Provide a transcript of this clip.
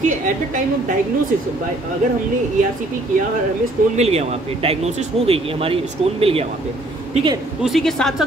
At the time of diagnosis अगर हमने ERCP किया और हमें स्टोन मिल गया वहाँ पे, डायग्नोसिस हो गई कि हमारी स्टोन मिल गया वहाँ पे, ठीक है, तो उसी के साथ साथ।